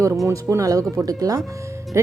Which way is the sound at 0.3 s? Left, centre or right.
Right.